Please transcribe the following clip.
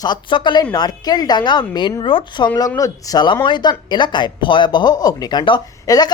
সাত সকালে Narkeldanga main road সংলগ্ন জালা ময়দান এলাকায় ভয়াবহ অগ্নিকাণ্ড। এলাকা।